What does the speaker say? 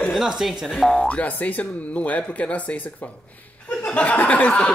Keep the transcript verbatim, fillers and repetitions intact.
De nascença, né? De nascença não é porque é nascença que fala.